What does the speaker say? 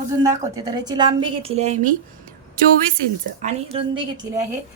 मोजून दाखवते. तर याची लांबी घेतलेली आहे मी 24 इंच आणि रुंदी घेतलेली आहे.